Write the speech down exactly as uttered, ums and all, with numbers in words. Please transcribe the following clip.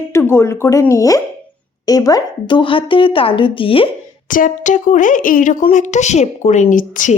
একটু গোল করে নিয়ে এবার দু হাতের তালু দিয়ে চ্যাপটা করে এইরকম একটা শেপ করে নিচ্ছি।